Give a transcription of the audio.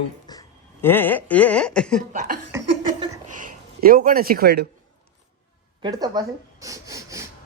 હે એ એવું કોણે શીખવાડ્યું? કરતો પાછું.